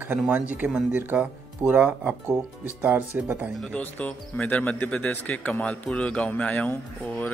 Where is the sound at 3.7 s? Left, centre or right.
Centre.